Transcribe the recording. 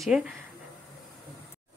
छियै।